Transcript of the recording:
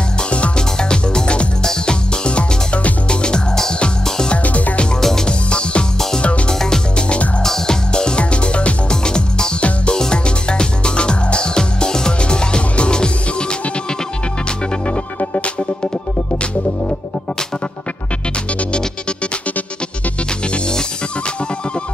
(no speech)